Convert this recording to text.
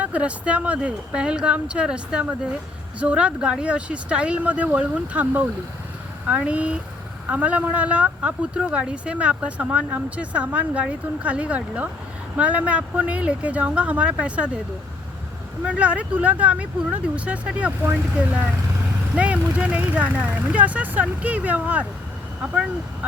रस्त्यामध्ये, पहलगामच्या रस्त्यामध्ये जोरात गाडी अशी स्टाईलमध्ये वळवून थांबवली आणि आम्हाला म्हणाला, "आप उतरो गाडी से, मैं आपका सामान." आमचे सामान गाडीतून खाली काढलं. म्हणाला, "मैं आपको नहीं लेके जाऊंगा, हमारा पैसा दे दो." म्हटलं, "अरे, तुला तर आम्ही पूर्ण दिवसासाठी अपॉइंट केलं आहे." "नहीं, मुझे नहीं जाना है." म्हणजे असा सनकी व्यवहार आपण.